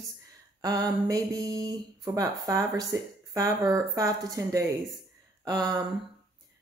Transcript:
Maybe for about 5 to 10 days.